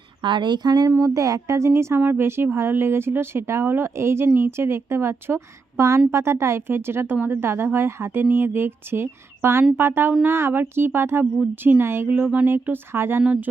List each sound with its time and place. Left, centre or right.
0.3 s speech: right
0.9 s speech: right
13.2 s speech: right